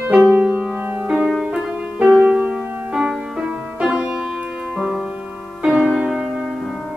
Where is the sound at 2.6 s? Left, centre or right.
Right.